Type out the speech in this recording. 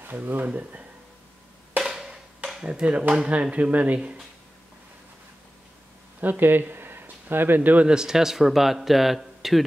I ruined it. I've hit it one time too many. Okay, I've been doing this test for about 2